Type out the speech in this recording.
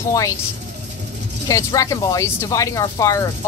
Point. Okay, it's Wrecking Ball. He's dividing our fire.